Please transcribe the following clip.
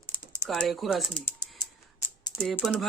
काळे खुरासणी. ते पण.